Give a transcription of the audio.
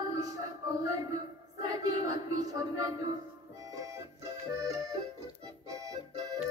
Liška po ledu ztratila klíč od medu.